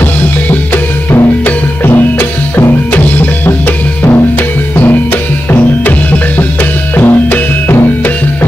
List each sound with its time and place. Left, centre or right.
1.9 s music: left
5.5 s music: left